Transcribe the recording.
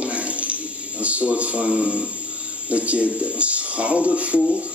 Een soort van dat je de schouder voelt.